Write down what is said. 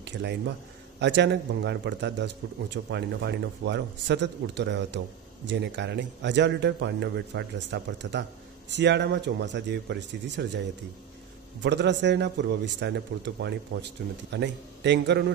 મુખ્ય લાઇનમાં અચાનક ભંગાણ પડતા 10 ફૂટ ઊંચો પાણીનો ફુવારો સતત ઉડતો રહ્યો હતો, જેને કારણે હજારો લીટર પાણીનો વેડફાટ રસ્તા પર થતાં શિયાળામાં ચોમાસા જેવી પરિસ્થિતિ સર્જાઈ હતી. વડોદરા શહેરના પૂર્વ વિસ્તારને પૂરતું પાણી પહોંચતું નથી અને ટેન્કરોનું